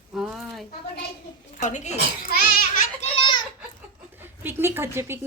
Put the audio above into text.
নাকি? পিকনিক হচ্ছে, পিকনিক।